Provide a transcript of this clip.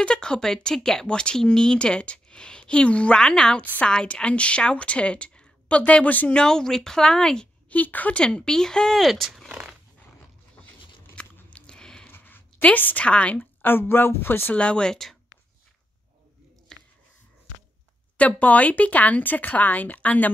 The cupboard to get what he needed. He ran outside and shouted, but there was no reply. He couldn't be heard. This time a rope was lowered. The boy began to climb and the